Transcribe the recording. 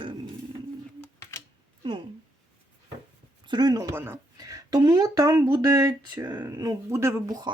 Ну, зруйнована. Тому там ну, буде вибухати.